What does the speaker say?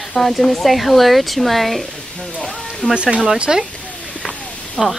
I'm gonna say hello to my... Who am I saying hello to? Oh,